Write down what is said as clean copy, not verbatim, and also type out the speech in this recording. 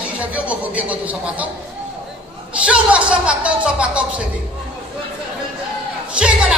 Já viu homofobia contra o sapatão? Chama sapatão de sapatão pra você ver. Chega na